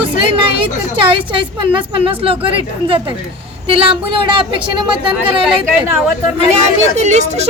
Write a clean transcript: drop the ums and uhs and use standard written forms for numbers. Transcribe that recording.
दुसरे नाही तर 40-40, 50-50 लोक रिटर्न जात आहेत. ते लांबून एवढ्या अपेक्षेने मतदान करायला येतात आणि आम्ही ते लिस्ट.